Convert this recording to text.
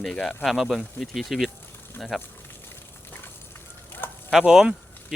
นี่ก็พามาเบิ่งวิถีชีวิตนะครับ ครับผม